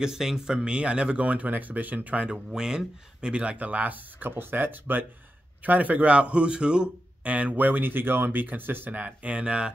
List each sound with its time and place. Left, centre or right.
0.0 s speech: centre; by 2.2 s right
2.2 s speech: centre; by 8.9 s right
8.9 s speech: right